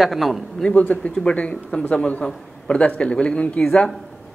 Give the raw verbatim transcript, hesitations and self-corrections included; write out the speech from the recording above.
करना उन नहीं बोल सकते, चुप बैठेंगे, सब सब सब बर्दाश्त कर लेंगे, लेकिन उनकी ईज़ा।